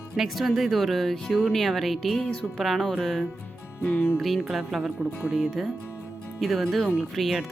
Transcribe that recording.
Next வந்து இது ஒரு ஹியூர்னியா வெரைட்டி, சூப்பரான ஒரு green colour flower கொடுக்கக்கூடியது. இது வந்து உங்களுக்கு ஃப்ரீயாக எடுத்து.